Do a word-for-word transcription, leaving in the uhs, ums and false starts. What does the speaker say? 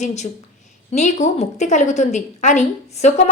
నీకు ముక్తి కలుగుతుంది అని సుకుమార.